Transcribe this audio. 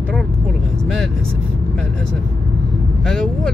البترول والغاز. مع الأسف، مع الأسف هذا هو.